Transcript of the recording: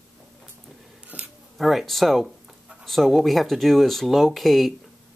All right, so what we have to do is locate